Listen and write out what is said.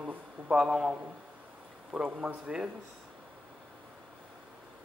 O balão por algumas vezes.